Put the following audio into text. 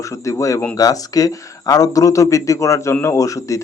ওষুধ দিব এবং গাছকে আরও দ্রুত বৃদ্ধি করার জন্য ওষুধ দিতে।